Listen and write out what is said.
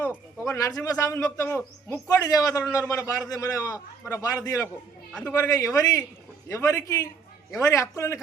ఒకరు నరసింహస్వామిని మొక్కుతాము. ముక్కోటి దేవతలు ఉన్నారు మన భారతీయులకు. అందుకొరకే ఎవరికి ఎవరి హక్కులను.